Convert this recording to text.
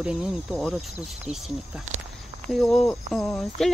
올해는 또 얼어 죽을 수도 있으니까. 요거.